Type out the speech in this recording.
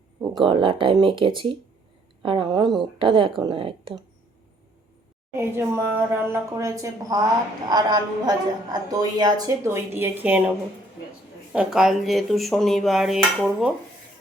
গলাটায় মেখেছি। আর আমার মুখটা দেখো না একদম। এই যে মা রান্না করেছে ভাত আর আলু ভাজা, আর দই আছে, দই দিয়ে খেয়ে নেবো। আর কাল যেহেতু শনিবার এ করবো।